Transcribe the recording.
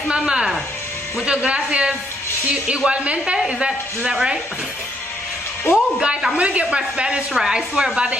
Mama. Muchas gracias. Igualmente. Is that right? Oh, guys, I'm gonna get my Spanish right. I swear, by the